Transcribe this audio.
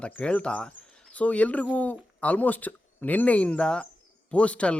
ಅಂತ ಕೇಳ್ತಾ, ಸೊ ಎಲ್ರಿಗೂ ಆಲ್ಮೋಸ್ಟ್ ನಿನ್ನೆಯಿಂದ ಪೋಸ್ಟಲ್.